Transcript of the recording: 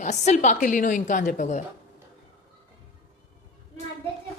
అస్సలు పాకెళ్ళినో ఇంకా అని చెప్పావు కదా.